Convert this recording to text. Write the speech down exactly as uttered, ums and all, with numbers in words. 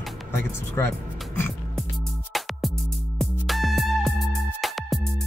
Like and subscribe.